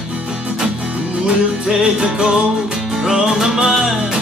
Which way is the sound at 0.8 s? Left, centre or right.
Right.